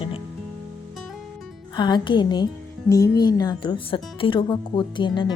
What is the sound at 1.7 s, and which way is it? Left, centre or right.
Speech, centre.